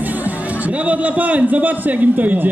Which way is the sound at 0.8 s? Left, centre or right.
Right.